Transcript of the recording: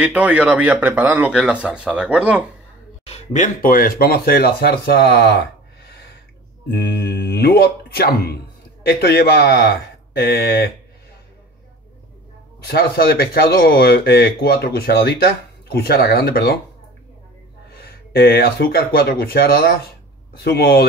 Y ahora voy a preparar lo que es la salsa, ¿de acuerdo? Bien, pues vamos a hacer la salsa Nuoc Cham. Esto lleva salsa de pescado, 4 cucharaditas, cuchara grande, perdón. Azúcar, 4 cucharadas, zumo